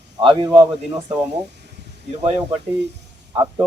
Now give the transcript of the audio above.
ఆవిర్భావ దినోత్సవము 21 అక్టోబర్.